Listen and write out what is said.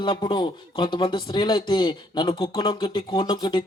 వెళ్ళినప్పుడు కొంతమంది స్త్రీలు అయితే నన్ను కుక్కునొంకిటి కోనొంకిటి.